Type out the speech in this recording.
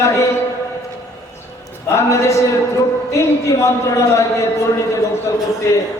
বাংলাদেশের তিনটি মন্ত্রণালয়কে দুর্নীতি মুক্ত করতে।